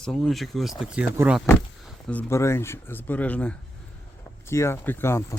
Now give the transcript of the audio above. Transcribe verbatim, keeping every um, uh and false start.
Салончики ось такі акуратні, збережне Kia Picanto.